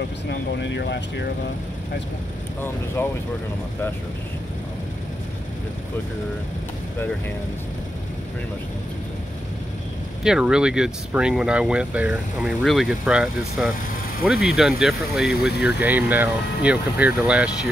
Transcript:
Focusing on going into your last year of high school? Just always working on my pass rush. Getting quicker, better hands, pretty much those two things. You had a really good spring when I went there. I mean, really good practice. What have you done differently with your game now, compared to last year?